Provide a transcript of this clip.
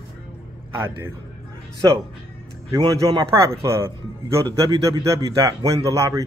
I do. So, if you want to join my private club, you go to www.winthelottery.